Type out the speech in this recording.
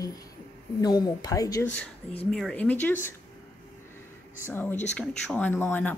Normal pages, these mirror images. So we're just going to try and line up.